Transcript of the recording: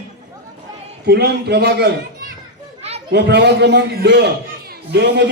पूनम प्रभाकर व प्रभाग क्रमांक ड मधून.